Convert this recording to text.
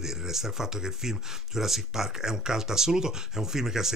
Resta il fatto che il film Jurassic Park è un cult assoluto, è un film che ha